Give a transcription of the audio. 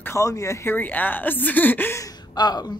Call me a hairy ass.